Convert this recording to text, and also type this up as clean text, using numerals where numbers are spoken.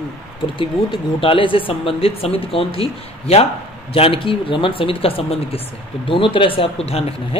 प्रतिभूति घोटाले से संबंधित समिति कौन थी या जानकी रमन समिति का संबंध किससे है। तो दोनों तरह से आपको ध्यान रखना है।